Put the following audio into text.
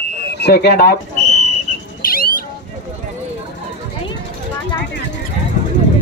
Second half.